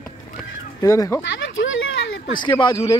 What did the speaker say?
इधर देखो, इसके बाद झूले।